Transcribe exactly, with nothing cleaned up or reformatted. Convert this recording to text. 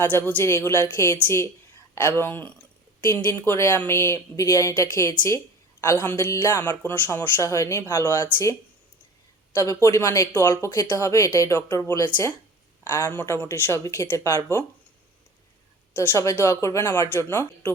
ভাজাভুজি রেগুলার খেয়েছি এবং তিন দিন করে আমি বিরিয়ানিটা খেয়েছি। আলহামদুলিল্লাহ আমার কোনো সমস্যা হয়নি, ভালো আছি। তবে পরিমাণে একটু অল্প খেতে হবে, এটাই ডক্টর বলেছে। আর মোটামুটি সবই খেতে পারবো। তো সবাই দোয়া করবেন আমার জন্য। একটু।